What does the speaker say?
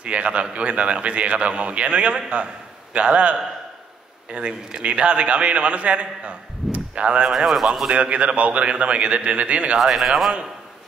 සීයා කතාව කිව්ව හින්දා දැන් අපි සීයා කතාව මම කියන්නේ නිකන්. ගහලා එහෙනම් නිදහසේ ගමේ ඉන්න මනුස්සයානේ. ගහලා මචං ඔය වංගු දෙකක් විතර පව් කරගෙන තමයි ගෙදරට එන්න තියෙන්නේ. ගහලා එන ගමන්.